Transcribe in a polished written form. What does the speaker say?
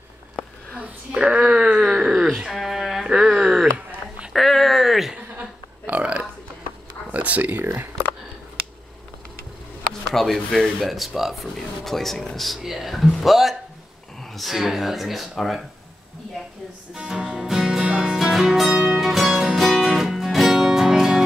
All right, let's see here. It's probably a very bad spot for me to be placing this. Yeah. But let's see what happens. All right. Yeah, because the switches.